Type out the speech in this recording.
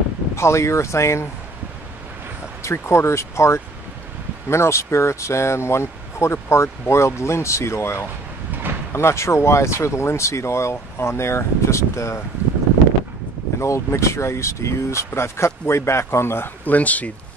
Polyurethane, 3/4 part mineral spirits and 1/4 part boiled linseed oil. I'm not sure why I threw the linseed oil on there, just an old mixture I used to use, but I've cut way back on the linseed.